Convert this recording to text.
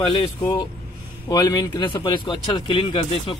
पहले इसको ऑयल में इन करने से पहले इसको अच्छा से क्लीन कर दे। इसमें।